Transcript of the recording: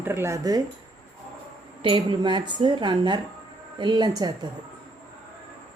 அது table mats, runner எல்லாம் சேர்த்தது.